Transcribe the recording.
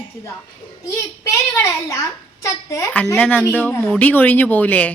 ഈ പേരുകളെല്ലാം ചത്ത്. അല്ല നന്ദു, മുടി കൊഴിഞ്ഞു പോവില്ലേ?